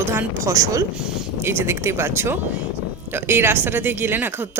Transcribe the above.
প্রধান ফসল, এই যে দেখতেই পাচ্ছ। তো এই রাস্তাটা দিয়ে গেলে না খুব।